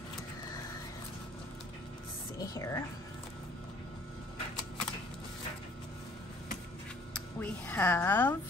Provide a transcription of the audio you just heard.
Let's see here. We have